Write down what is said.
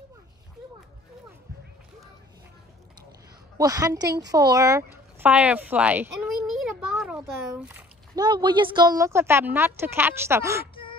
We're hunting for firefly. And we need a bottle though. No, we just go look at them, not to catch them.